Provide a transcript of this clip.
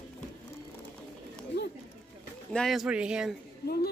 No, that's for your hand.